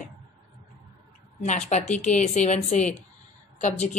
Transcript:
नाशपाती के सेवन से कब्ज की।